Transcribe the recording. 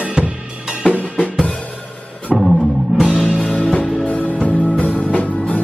(no speech)